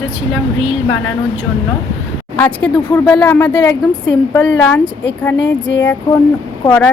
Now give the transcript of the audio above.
ছিলাম রিল বানানোর জন্য। আজকে দুপুরবেলা আমাদের একদম সিম্পল লাঞ্চ। এখানে যে এখন করা।